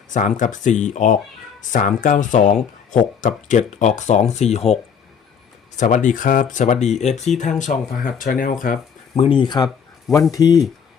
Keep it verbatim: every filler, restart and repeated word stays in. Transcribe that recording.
สาม กับ สี่ ออก สาม เก้า สอง หก กับ เจ็ด ออก สอง สี่ หก สวัสดีครับ สวัสดี FC ทางช่องพหัส Channel ครับ มื้อนี้ครับ วันที่